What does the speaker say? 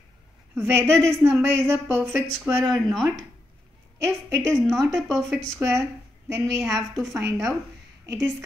whether this number is a perfect square or not. If it is not a perfect square, then we have to find out it is